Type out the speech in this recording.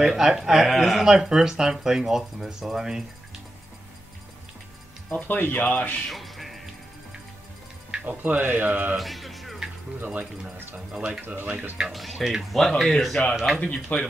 This is my first time playing Ultimate, so let me. I'll play Yosh. I'll play, who was I liking last time? I liked this last time. Hey, what is? Oh, dear God, I don't think you played him.